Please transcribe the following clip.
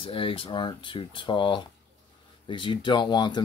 Eggs aren't too tall because you don't want them